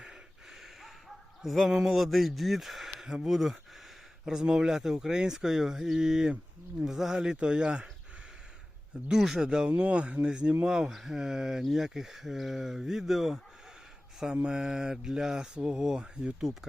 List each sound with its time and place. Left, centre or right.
1.4 s speech: centre
4.3 s speech: centre
7.3 s speech: right
9.0 s speech: centre
10.7 s speech: centre
14.4 s speech: centre